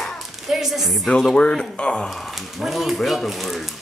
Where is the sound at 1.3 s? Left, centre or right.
Centre.